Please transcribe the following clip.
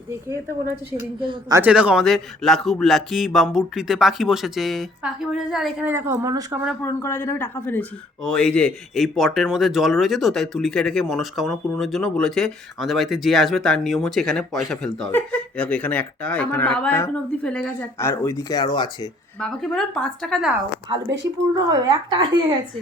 দেখে তো মনে হচ্ছে সেদিনকের মতো। আচ্ছা দেখো, আমাদের লাকি বাম্বু ট্রিতে পাখি বসেছে। পাখি বসেছে। আর এখানে দেখো, মনস্কামনা পূরণ করার জন্য আমি টাকা ফেলেছি। ও, এই যে এই পটের মধ্যে জল রয়েছে তো, তাই তুলিকা এটাকে মনস্কামনা পূরণের জন্য বলেছে আমাদের বাড়িতে যে আসবে তার নিয়ম হচ্ছে এখানে পয়সা ফেলতে হবে। দেখো এখানে একটা, এখানে আমার বাবা একটা, এখন অবধি ফেলে গেছে একটা। আর ওইদিকে আরো আছে। বাবাকে বললাম 5 টাকা দাও, ভালো বেশি পূর্ণ হবে, 1 টাকা দিয়ে গেছে।